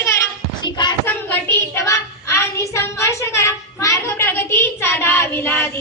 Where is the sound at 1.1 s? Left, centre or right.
Left.